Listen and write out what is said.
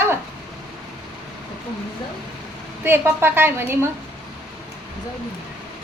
पप्पा म्हणे जाऊ. तुझे पप्पा काय म्हणे मग? जाऊ दे.